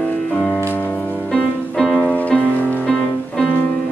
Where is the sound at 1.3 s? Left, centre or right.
Centre.